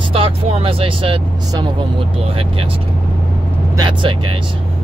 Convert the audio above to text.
Stock form, as I said, some of them would blow head gasket. That's it, guys.